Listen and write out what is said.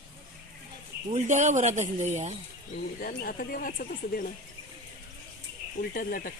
उलट्या का भरात असेल या? आता देवाचं तसं देणं उलट्यात लटक.